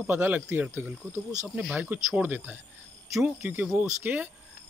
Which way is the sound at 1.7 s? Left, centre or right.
Right.